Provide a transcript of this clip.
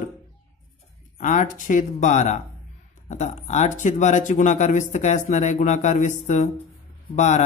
8/12. आता 8/12ची गुणाकार व्यस्त काय असणार आहे? गुणाकार व्यस्त 12.